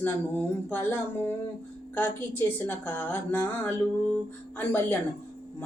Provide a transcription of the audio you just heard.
నోంఫలము, కాకి చేసిన కారణాలు అని మళ్ళీ అన్నారు.